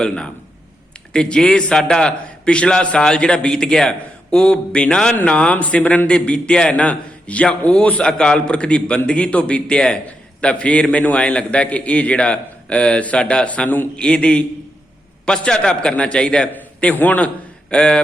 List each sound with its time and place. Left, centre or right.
1.1 s a man's voice: centre; by 13.8 s left
13.9 s a man's voice: centre
16.9 s a man's voice: left; by 18.0 s centre